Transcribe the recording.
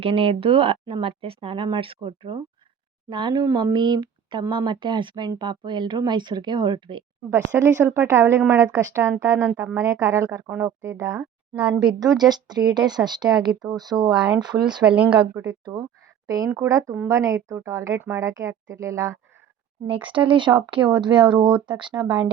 ಎದ್ದು ನಮ್ಮ ಅತ್ತೆ ಸ್ನಾನ ಮಾಡಿಸ್ಕೊಟ್ರು. ನಾನು, ಮಮ್ಮಿ, ತಮ್ಮ ಮತ್ತು ಹಸ್ಬೆಂಡ್, ಪಾಪು ಎಲ್ಲರೂ ಮೈಸೂರಿಗೆ ಹೊರಟ್ವಿ. ಬಸ್ಸಲ್ಲಿ ಸ್ವಲ್ಪ ಟ್ರಾವೆಲಿಂಗ್ ಮಾಡೋದು ಕಷ್ಟ ಅಂತ ನನ್ನ ತಮ್ಮನೇ ಕಾರಲ್ಲಿ ಕರ್ಕೊಂಡು ಹೋಗ್ತಿದ್ದ. ನಾನು ಬಿದ್ದು ಜಸ್ಟ್ 3 ಡೇಸ್ ಅಷ್ಟೇ ಆಗಿತ್ತು. So hand full swelling ಆಗಿಬಿಟ್ಟಿತ್ತು. ಪೇಯ್ನ್ ಕೂಡ ತುಂಬಾ ಇತ್ತು, ಟಾಲ್ರೇಟ್ ಮಾಡೋಕ್ಕೆ ಆಗ್ತಿರ್ಲಿಲ್ಲ. ನೆಕ್ಸ್ಟಲ್ಲಿ ಶಾಪ್ಗೆ ಹೋದ್ವಿ. ಅವರು ಹೋದ ತಕ್ಷಣ ಬ್ಯಾಂಡೇಜ್.